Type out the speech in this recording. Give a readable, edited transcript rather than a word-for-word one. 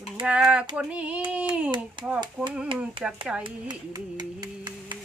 คุณย่าคนนี้ ขอบคุณจากใจอีหลี